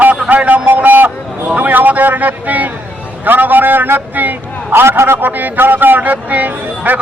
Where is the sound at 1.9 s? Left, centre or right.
Right.